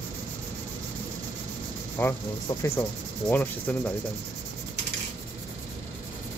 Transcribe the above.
아, 오늘 서페이서 원 없이 쓰는 날이다.